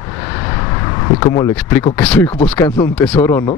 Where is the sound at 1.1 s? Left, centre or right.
Centre.